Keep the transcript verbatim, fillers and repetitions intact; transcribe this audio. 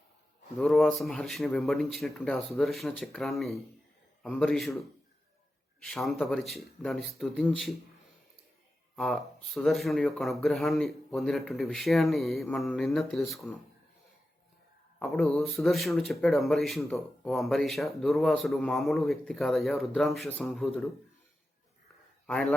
దూర్వాస మహర్షిని వెంబడించినటువంటి ఆ సుదర్శన చక్రాన్ని అంబరీషుడు శాంతపరిచి దాన్ని స్తుతించి ఆ సుదర్శనుడి యొక్క అనుగ్రహాన్ని పొందినటువంటి విషయాన్ని మనం నిన్న తెలుసుకున్నాం. అప్పుడు సుదర్శనుడు చెప్పాడు అంబరీషునితో, ఓ అంబరీష, దూర్వాసుడు మామూలు వ్యక్తి కాదయ్యా, రుద్రాంశ సంభూతుడు. ఆయన.